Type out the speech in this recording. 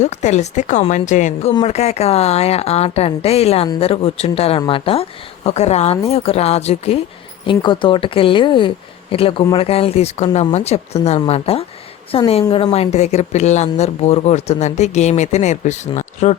తెలిస్తే కామెంట్ చేయండి. గుమ్మడికాయ ఆట అంటే ఇలా అందరూ కూర్చుంటారనమాట. ఒక రాణి ఒక రాజుకి ఇంకో తోటకెళ్ళి ఇట్లా గుమ్మడికాయలు తీసుకుని రమ్మని చెప్తుంది అనమాట. సో నేను కూడా మా ఇంటి దగ్గర పిల్లలందరూ బోర్ కొడుతుందంటే ఈ గేమ్ అయితే నేర్పిస్తున్నా.